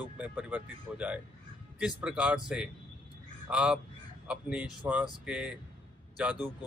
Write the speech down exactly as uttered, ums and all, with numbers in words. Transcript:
रूप में परिवर्तित हो जाए। किस प्रकार से आप अपनी श्वास के जादू को।